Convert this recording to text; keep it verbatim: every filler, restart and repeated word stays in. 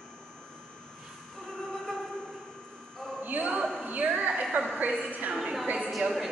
Go, go, go, go, go. You, you're from Crazy Town and Crazy Oak.